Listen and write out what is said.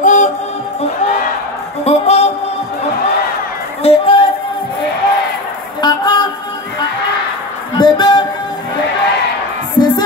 Oh, oh, eh, eh, ah, ah, bébé, c'est.